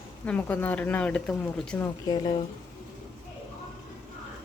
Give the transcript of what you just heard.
നമുക്കൊന്ന് ഒരെണ്ണം എടുത്ത് മുറിച്ച് നോക്കിയാലോ?